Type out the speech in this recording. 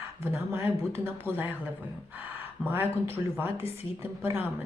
Вона має бути наполегливою, має контролювати свій темперамент.